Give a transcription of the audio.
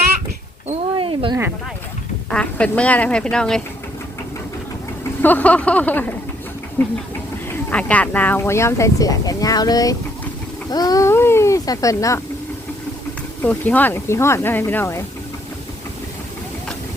โอ้ยเบิ่งหัน อ่ะเพิ่นเมื่อแล้วพี่น้องเลย โอ้ย อากาศหนาวบ่ยอมใส่เสื้อแขนยาวเลย เอ้ยใส่เพิ่นเนาะ โอ้ขี้ฮ้อนก็ขี้ฮ้อนเนาะพี่น้องเอ้ย